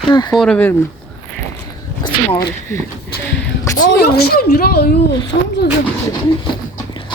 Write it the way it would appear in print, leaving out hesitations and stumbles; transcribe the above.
Fora vermir. Qıçım ağrır. Aa, yaxşı oynayır ha, yox. Samsa yaxşı.